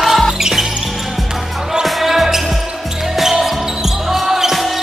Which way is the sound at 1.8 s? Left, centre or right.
Centre.